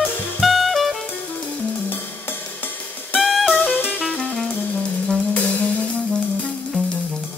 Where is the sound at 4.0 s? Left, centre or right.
Centre.